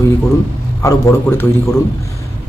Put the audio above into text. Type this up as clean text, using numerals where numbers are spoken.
তৈরি করুন, আরও বড় করে তৈরি করুন।